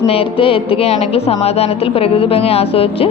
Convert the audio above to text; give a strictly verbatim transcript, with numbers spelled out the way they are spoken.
നേരത്തെ എത്തുകയാണെങ്കിൽ സമാധാനത്തിൽ പ്രകൃതി ഭംഗി ആസ്വദിച്ച്.